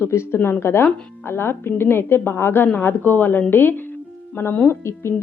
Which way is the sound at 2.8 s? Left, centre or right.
Left.